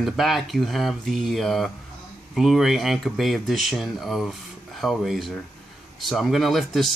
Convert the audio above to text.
In the back you have the Blu-ray Anchor Bay edition of Hellraiser. So I'm going to lift this